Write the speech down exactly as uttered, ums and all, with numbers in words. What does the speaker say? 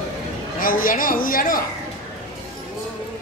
නෑ ඌ යනවා ඌ යනවා.